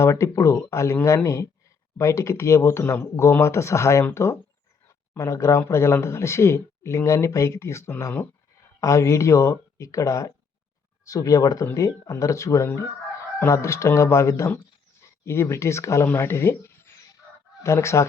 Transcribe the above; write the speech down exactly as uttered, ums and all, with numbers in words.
కాబట్టి ఇప్పుడు ఆ లింగాన్ని బయటికి తీయబోతున్నాం. గోమాత సహాయంతో మన గ్రామ ప్రజలంతా కలిసి లింగాన్ని పైకి తీస్తున్నాము. ఆ వీడియో ఇక్కడ చూపించబడుతుంది, అందరూ చూడండి. మన అదృష్టంగా భావిద్దాం. ఇది బ్రిటిష్ కాలం నాటిది. దానికి సాక్షి.